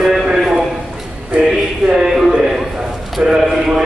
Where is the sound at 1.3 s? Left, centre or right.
Right.